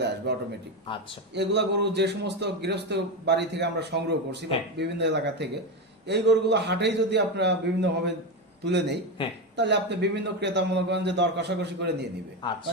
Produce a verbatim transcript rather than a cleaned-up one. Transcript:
আসবে অটোমেটিক। আচ্ছা। এগুলা গরু যে সমস্ত গৃহস্থ বাড়ি থেকে আমরা সংগ্রহ করছি বা হ্যাঁ। বিভিন্ন এলাকা থেকে, এই গরুগুলো হাটেই যদি আপনারা বিভিন্নভাবে তুলে নেই, হ্যাঁ। তাহলে আপনি বিভিন্ন ক্রেতা মনে করেন যে দর কষাকষি করে নিয়ে নিবে। আচ্ছা।